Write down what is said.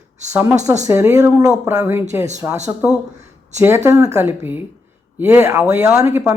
సమస్త శరీరంలో ప్రవహించే శ్వాసతో చేతనను కలిపి ఏ అవయవానికి.